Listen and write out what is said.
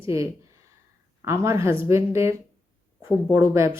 যে আমার হাজব্যান্ডের খুব বড় ব্যবসা।